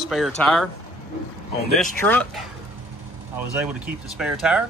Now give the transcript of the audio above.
Spare tire on this truck. I was able to keep the spare tire.